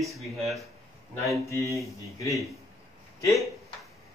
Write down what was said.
We have 90 degree. Okay.